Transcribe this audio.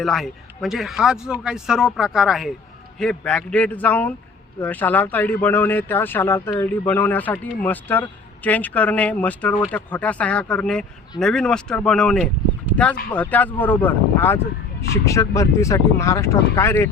आहे. म्हणजे हा जो काही सर्व प्रकार आहे, हे बॅकडेट जाऊन शालार्थ ID बनवणे, त्या शालार्थ ID बनवण्यासाठी मस्टर चेंज करणे, मस्टरवर त्या खोट्या सह्या करणे, नवीन मस्टर बनवणे, त्याचबरोबर आज शिक्षक भरतीसाठी महाराष्ट्रात काय रेट